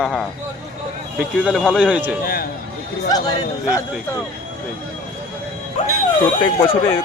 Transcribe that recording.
হ্যাঁ, বিক্রি তাহলে ভালোই হয়েছে। ঠিক ঠিক ঠিক ঠিক। প্রত্যেক বছরে।